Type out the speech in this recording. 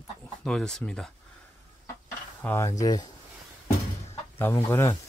넣어줬습니다. 아, 이제 남은 거는.